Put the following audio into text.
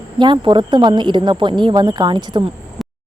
ഞാൻ പുറത്ത് വന്ന് ഇരുന്നപ്പോൾ നീ വന്ന് കാണിച്ചത്.